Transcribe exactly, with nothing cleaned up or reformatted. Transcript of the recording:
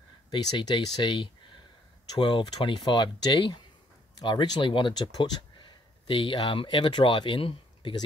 B C D C twelve twenty-five D. I originally wanted to put the um, EverDrive in because the